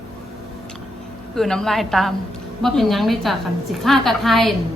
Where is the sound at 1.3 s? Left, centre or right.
Centre.